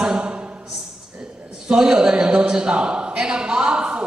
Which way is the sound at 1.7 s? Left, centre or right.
Centre.